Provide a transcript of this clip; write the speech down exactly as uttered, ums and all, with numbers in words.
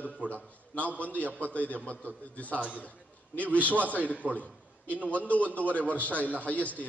ಕೂಡ ನಾವು ಬಂದು ಎಪ್ಪತ್ತೈದು ಎಂಬತ್ತು ದಿವಸ ಆಗಿದೆ. ನೀವು ವಿಶ್ವಾಸ ಇಟ್ಕೊಳ್ಳಿ, ಇನ್ನು ಒಂದು ಒಂದೂವರೆ ವರ್ಷ ಇಲ್ಲ ಹೈಯೆಸ್ಟ್.